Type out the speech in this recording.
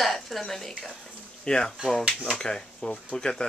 Put on my makeup. Yeah, well, okay. We'll get that.